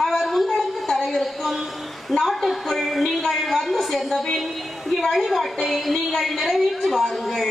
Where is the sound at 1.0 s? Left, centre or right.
Centre.